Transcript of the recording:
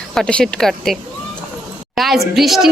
Photoshoot করতে। Guys, বৃষ্টি।